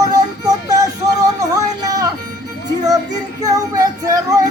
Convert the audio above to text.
মরণ কথা স্মরণ হয় না, চিরদিন কেউ বেঁচে রয়।